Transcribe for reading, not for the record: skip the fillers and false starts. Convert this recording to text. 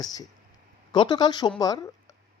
এসেছে। গতকাল সোমবার।